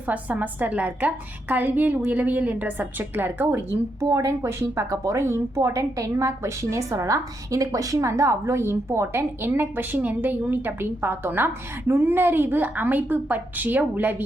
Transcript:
First செமஸ்டரில் இருக்க கல்வியல் உளவியல் என்ற சப்ஜெக்டில் இருக்க ஒரு இம்பார்ட்டன்ட் கொஷின் பார்க்க போகிறோம். இம்பார்ட்டன்ட் 10 மார்க் கொஷினே சொல்லலாம். இந்த கொஷின் வந்து அவ்வளோ இம்பார்ட்டன்ட். என்ன கொஷின், எந்த யூனிட் அப்படின்னு பார்த்தோன்னா, நுண்ணறிவு அமைப்பு பற்றிய உளவியல்.